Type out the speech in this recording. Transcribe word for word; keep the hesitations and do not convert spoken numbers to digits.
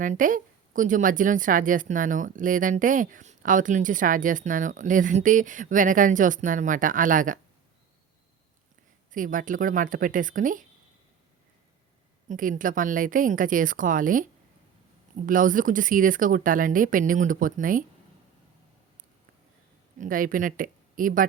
అంటే కొంచెం మధ్యలో స్టార్ట్ చేస్తున్నాను, లేదంటే అవతల నుంచి స్టార్ట్ చేస్తున్నాను, లేదంటే వెనకాల నుంచి వస్తున్నాను అనమాట. అలాగా. సో ఈ బట్టలు కూడా మడత పెట్టేసుకుని ఇంక ఇంట్లో పనులు అయితే ఇంకా చేసుకోవాలి. బ్లౌజులు కొంచెం సీరియస్గా కుట్టాలండి, పెండింగ్ ఉండిపోతున్నాయి. ఇంకా అయిపోయినట్టే ఈ బట్ట.